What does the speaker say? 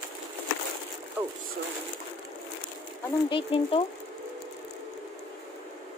Oh, sorry. Anong date nito?